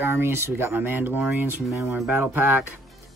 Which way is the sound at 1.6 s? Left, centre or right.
Centre.